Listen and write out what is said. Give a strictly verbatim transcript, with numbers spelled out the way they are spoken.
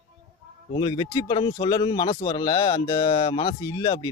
உங்களுக்கு வெற்றி படம்னு சொல்லணும்னு மனசு வரல, அந்த மனசு இல்லை அப்படின்னு.